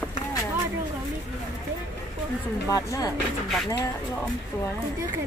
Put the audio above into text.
Sum bat na, sum bat na, lo om tua na.